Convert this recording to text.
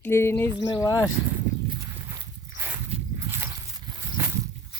Leriniz mi var?